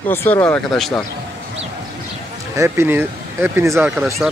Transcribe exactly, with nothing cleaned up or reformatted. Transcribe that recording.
Atmosfer var arkadaşlar. Hepiniz, hepinize arkadaşlar.